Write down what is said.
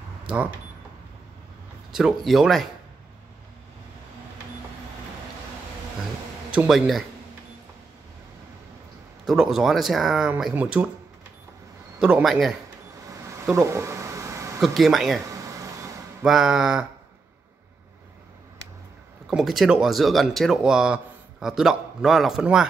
Đó. Chế độ yếu này. Đấy, trung bình này. Tốc độ gió nó sẽ mạnh hơn một chút. Tốc độ mạnh này. Tốc độ cực kỳ mạnh này. Và có một cái chế độ ở giữa gần chế độ tự động, nó là lọc phấn hoa.